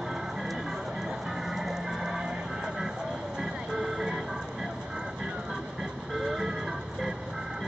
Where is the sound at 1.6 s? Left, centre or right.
Centre.